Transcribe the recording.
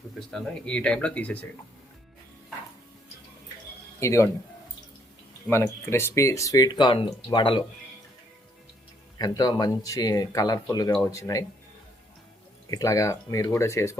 చూపిస్తాను. ఈ టైంలో తీసేసేయండి. ఇదిగోండి మన crispy sweet corn వడలు ఎంతో మంచి కలర్ఫుల్గా వచ్చినాయి. ఇట్లాగా మీరు కూడా చేసుకో.